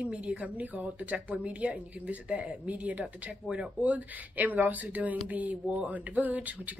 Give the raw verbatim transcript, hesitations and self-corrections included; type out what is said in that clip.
Media company called The Tech Boy Media, and you can visit that at media dot the tech boy dot org. And we're also doing the War on the Verge, which you